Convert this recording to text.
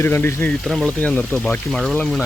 ഒരു കണ്ടീഷനിൽ ഇത്രയും വെള്ളത്തിൽ ഞാൻ നിർത്തുക, ബാക്കി മഴവെള്ളം വീണ്.